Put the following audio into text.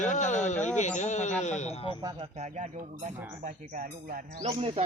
เจริญเด้อ พระพุทธ พระธรรม พระสงฆ์ ปกปักรักษาญาติโยม อุบาสกอุบาสิกา ลูกหลานเฮา ลงนี่